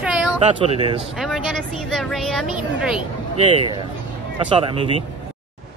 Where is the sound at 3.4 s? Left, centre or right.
Centre.